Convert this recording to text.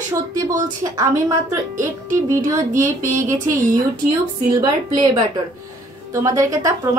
সত্যি বলছি, আমি মাত্র একটি ভিডিও দিয়ে পেয়ে গেছি YouTube silver play button. তোমাদেরকে তা প্রমাণ।